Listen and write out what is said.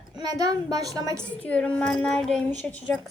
Neden başlamak istiyorum ben, neredeymiş açacak.